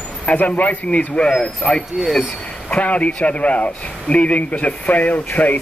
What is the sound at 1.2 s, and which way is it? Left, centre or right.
Speech, left.